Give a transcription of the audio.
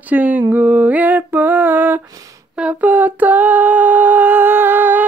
친구일 뿐. 아팠다.